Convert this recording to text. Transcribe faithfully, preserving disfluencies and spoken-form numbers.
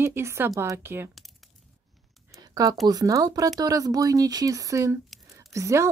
И собаке. Как узнал про то разбойничий сын, взял.